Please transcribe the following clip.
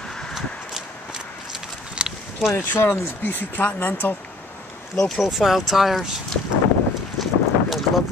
Plenty of tread on these beefy Continental low profile tires. I love